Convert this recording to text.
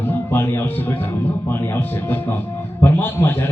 પાણી આવશે બેટા, હમણાં પાણી આવશે કરતા પરમાત્મા જ્યારે.